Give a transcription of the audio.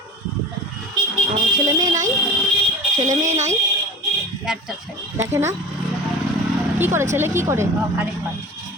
ও, ছেলে মেয়ে নাই? ছেলে মেয়ে নাই? একটা ছেলে। দেখে না? কি করে ছেলে, কি করে? ওখানে করে।